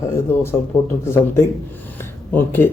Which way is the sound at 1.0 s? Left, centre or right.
Centre.